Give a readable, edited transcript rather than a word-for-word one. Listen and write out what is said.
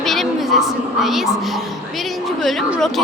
Bilim Müzesi'ndeyiz. Birinci bölüm roket.